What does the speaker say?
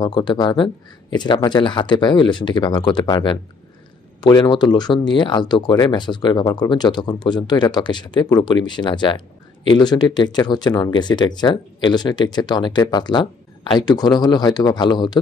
করতে পারবেন। এছাড়া আপনার চাইলে হাতে পায়েও এই লোশনটিকে ব্যবহার করতে পারবেন। পরিমাণ মতো লোশন নিয়ে আলতো করে ম্যাসাজ করে ব্যবহার করবেন যতক্ষণ পর্যন্ত এটা ত্বকের সাথে পুরোপুরি মিশে না যায়। এই লোশনটির টেক্সচার হচ্ছে নন গ্যাসি টেক্সচার। এই লোশনের টেক্সচারটা অনেকটাই পাতলা, আর একটু ঘন হলে হয়তো বা ভালো হতো।